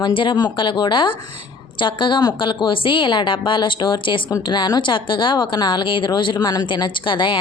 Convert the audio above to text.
వంజరం ముక్కలు కూడా చక్కగా ముక్కలు కోసి ఇలా డబ్బాలో స్టోర్ చేసుకుంటున్నాను. చక్కగా ఒక 4-5 రోజులు మనం తినొచ్చు కదా.